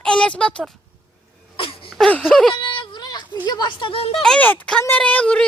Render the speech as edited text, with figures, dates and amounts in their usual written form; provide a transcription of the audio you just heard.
Enes Batur. Kameraya vurarak video başladığında Evet, kameraya vuruyor.